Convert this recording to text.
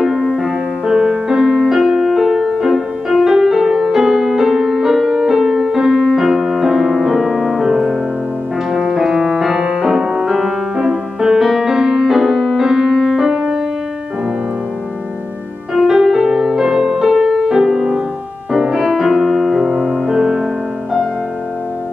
(no speech)